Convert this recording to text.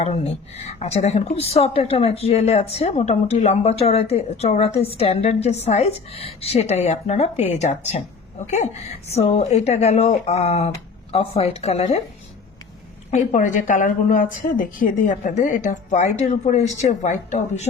কারণ নেই। আচ্ছা দেখেন, খুব সফট একটা ম্যাটেরিয়ালে আছে, মোটামুটি লম্বা চওড়াতে চওড়াতে স্ট্যান্ডার্ড যে সাইজ সেটাই আপনারা পেয়ে যাচ্ছেন। ওকে, সো এটা গেল অফ হোয়াইট কালারের। এরপরে যে কালারগুলো আছে দেখিয়ে দিই আপনাদের। এটা হোয়াইটের উপরে এসছে, হোয়াইটটাও ভীষণ।